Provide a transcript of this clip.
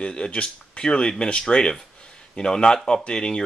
Just purely administrative. You know, not updating your